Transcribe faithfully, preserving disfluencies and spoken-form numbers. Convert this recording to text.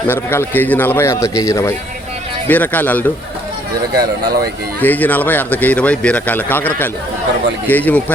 మిరపకాయలు కేజీ నలభై, అర్ధ కేజీ ఇరవై. బీరకాయలు అల్లుడు? బీరకాయలు నలభై కేజీ. కేజీ నలభై, అర్ధ కేజీ ఇరవై బీరకాయలు. కాకరకాయలు? ముప్పై రూపాయలు. కేజీ ముప్పై.